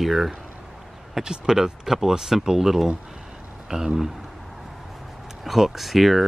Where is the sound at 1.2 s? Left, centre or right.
Right.